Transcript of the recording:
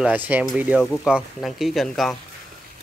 Là xem video của con, đăng ký kênh con.